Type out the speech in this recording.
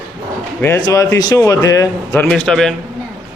વહેંચવાથી શું વધે, ધર્મિષ્ઠાબેન?